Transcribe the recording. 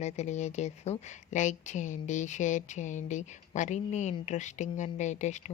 తెలియజేస్తూ లైక్ చేయండి, షేర్ చేయండి. మరిన్ని interesting and latest.